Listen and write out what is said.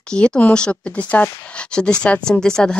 Тому що 50, 60, 70.